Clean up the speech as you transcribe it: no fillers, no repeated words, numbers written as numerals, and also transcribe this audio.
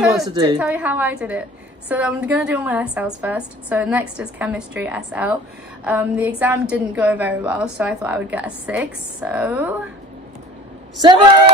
Wants to do. Tell you how I did it. So I'm going to do all my SLs first. So next is chemistry SL. The exam didn't go very well, so I thought I would get a 6, so... 7!